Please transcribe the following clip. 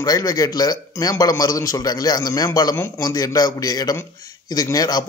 Railway கேட்டில் மேம்பாலம் வருதுன்னு சொல்கிறாங்க இல்லையா, அந்த மேம்பாலமும் வந்து எண்டாகக்கூடிய இடம் இதுக்கு நேர்.